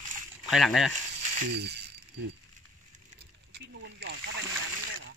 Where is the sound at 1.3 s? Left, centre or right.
Right.